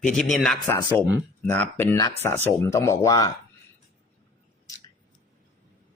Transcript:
พี่ทิพย์นี่นักสะสมนะครับเป็นนักสะสมต้องบอกว่า